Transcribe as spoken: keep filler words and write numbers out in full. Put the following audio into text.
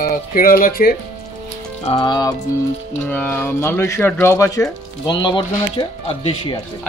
কেরাল আছে, Malaysia drop আছে, গঙ্গাবর্ধন আছে আর দেশি আছে।